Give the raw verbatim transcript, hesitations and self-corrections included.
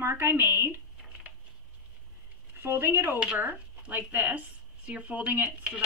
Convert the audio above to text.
Mark I made, folding it over like this. So you're folding it so that